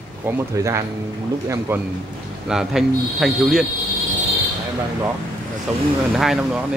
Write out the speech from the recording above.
Có một thời gian lúc em còn là thanh thiếu niên, em vào đó sống gần 2 năm đó.